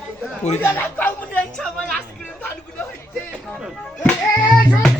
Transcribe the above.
মুই এলা কং মনে এই সময় আইসক্রিম ধানগুলো হচ্ছে। এই, শোন।